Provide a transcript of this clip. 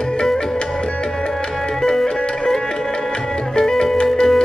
(no speech)